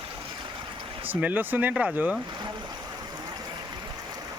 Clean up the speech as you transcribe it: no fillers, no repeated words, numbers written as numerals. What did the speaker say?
Smell వస్తుంది ఏంటి రాజు?